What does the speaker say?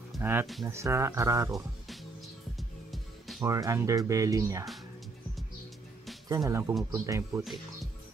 At nasa araro or underbelly niya. Diyan na lang pumupunta yung putik.